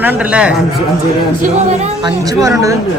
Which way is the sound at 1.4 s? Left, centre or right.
Right.